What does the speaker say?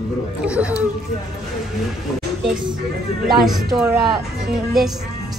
This last Torah, this.